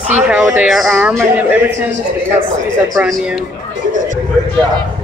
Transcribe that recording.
See how they are armed and everything, because these are brand new.